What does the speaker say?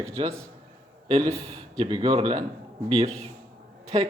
Çekeceğiz. Elif gibi görülen bir tek.